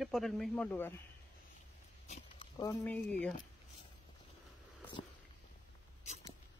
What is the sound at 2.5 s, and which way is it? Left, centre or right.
Speech, centre.